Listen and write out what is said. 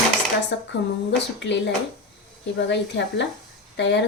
मस्त असा खमंग सुटलेला आहे. हे बघा, इथे आपला तयार.